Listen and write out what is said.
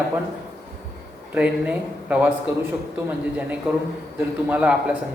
आपण ट्रेनने प्रवास करू शकतो. म्हणजे जेणेकरून जर तुम्हाला आपल्या.